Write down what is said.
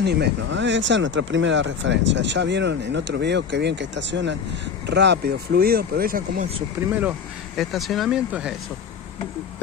Ni menos, ¿eh? Esa es nuestra primera referencia. Ya vieron en otro video que bien que estacionan rápido, fluido, pero ella como en sus primeros estacionamientos es eso.